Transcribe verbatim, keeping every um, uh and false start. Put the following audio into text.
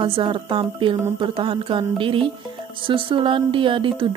Azhar tampil mempertahankan diri susulan dia dituduh.